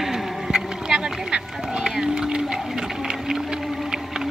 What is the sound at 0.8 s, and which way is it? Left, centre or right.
Run, centre.